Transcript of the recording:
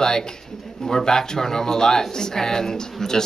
Like, we're back to our normal lives and just.